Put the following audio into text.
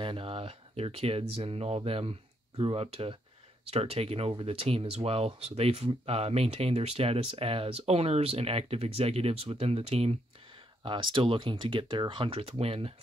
Then their kids and all of them grew up to start taking over the team as well. So they've maintained their status as owners and active executives within the team, still looking to get their 100th win.